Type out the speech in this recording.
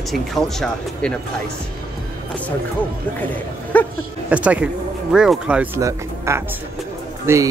Culture in a place. That's so cool, look at it. Let's take a real close look at the